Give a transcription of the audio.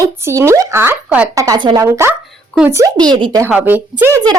চিনি আর কয়েকটা কাঁচা লঙ্কা কুচি দিয়ে দিতে হবে। যে।